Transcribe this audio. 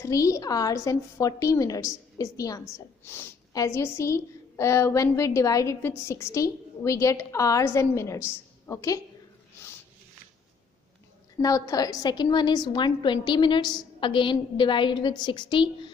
3 hours and 40 minutes is the answer. As you see, when we divide it with 60, we get hours and minutes. Okay. Now second one is 120 minutes, again divided with 60.